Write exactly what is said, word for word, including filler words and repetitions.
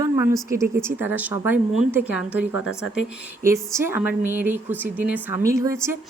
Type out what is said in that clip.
মানুষকে ডেকেছি, তারা সবাই মন থেকে আন্তরিকতার সাথে এসছে, আমার মেয়ের এই খুশির দিনে সামিল হয়েছে।